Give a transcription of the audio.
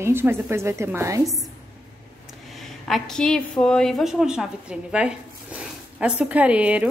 Mas depois vai ter mais. Aqui foi... Vou continuar a vitrine, vai. Açucareiro.